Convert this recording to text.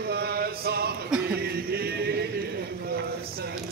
وصحبه.